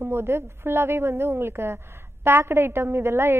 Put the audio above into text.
போது ஃபுல்லாகவே வந்து உங்களுக்கு பேக்கட் ஐட்டம் இதெல்லாம்.